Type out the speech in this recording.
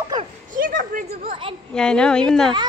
He's the principal, and Yeah, I know. Even the.